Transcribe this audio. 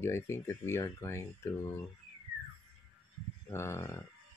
I think that we are going to